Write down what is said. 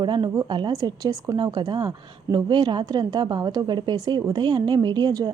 కూడా నువ్వు అలా సెట్ చేసుకున్నావు కదా. నువ్వే రాత్రంతా బావతో గడిపేసి ఉదయాన్నే మీడియా.